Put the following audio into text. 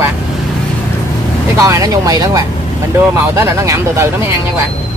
Bạn. Cái con này nó nhu mì lắm các bạn. Mình đưa mồi tới là nó ngậm từ từ nó mới ăn nha các bạn.